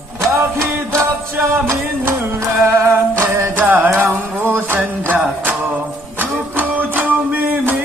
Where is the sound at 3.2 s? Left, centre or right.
Right.